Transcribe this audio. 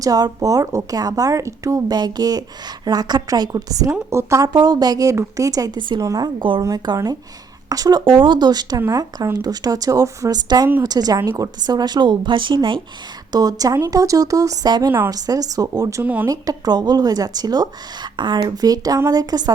যাওয়ার পর ওকে আবার একটু ব্যাগে রাখার ট্রাই করতেছিলাম, ও তারপরও ব্যাগে ঢুকতেই চাইতেছিল না গরমের কারণে। আসলে ওরও দোষটা না, কারণ দোষটা হচ্ছে ও ফার্স্ট টাইম হচ্ছে জার্নি করতেছে, ওর আসলে অভ্যাসই নাই। তো জার্নিটাও যেহেতু 7 আওয়ার্সের, সো ওর জন্য অনেকটা ট্রবল হয়ে যাচ্ছিলো। আর ভেট আমাদেরকে।